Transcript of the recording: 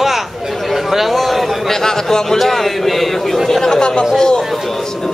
Balamu, pekakatua mu la. Nakapapapu.